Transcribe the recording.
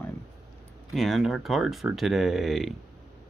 And our card for today.